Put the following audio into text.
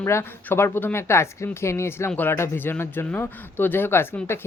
আমরা সবার প্রথমে একটা আইসক্রিম খেয়ে নিয়েছিলাম গলাটা ভেজানোর জন্য। তো যাই হোক, আইসক্রিমটা।